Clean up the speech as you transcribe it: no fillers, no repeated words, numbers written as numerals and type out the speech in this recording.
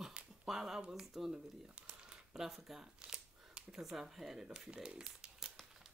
while I was doing the video, but I forgot because I've had it a few days.